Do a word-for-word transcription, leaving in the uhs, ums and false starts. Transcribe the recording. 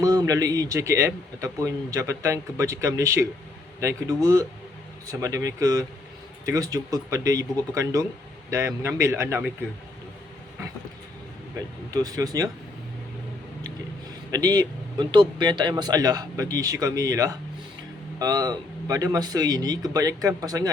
Melalui J K M ataupun Jabatan Kebajikan Malaysia, dan kedua, sama ada mereka terus jumpa kepada ibu bapa kandung dan mengambil anak mereka. Baik, untuk seterusnya. Okay. Jadi untuk pernyataan masalah bagi isu kami ialah uh, pada masa ini kebanyakan pasangan.